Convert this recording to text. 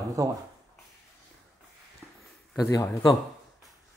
Nữa không ạ? Có gì hỏi nữa không?